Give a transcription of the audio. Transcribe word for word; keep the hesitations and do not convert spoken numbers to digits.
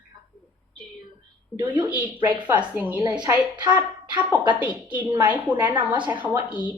Do you Do you eat breakfast อย่างนี้เลยใช้ถ้าถ้าปกติกินไหมครูแนะนำว่าใช้คำว่า eat.